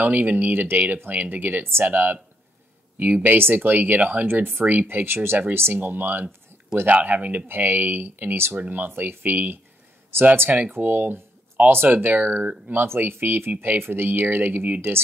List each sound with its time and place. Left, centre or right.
0.0 s speech: right
1.1 s speech: right
1.6 s speech: right
1.9 s speech: right
4.3 s speech: right
10.7 s speech: right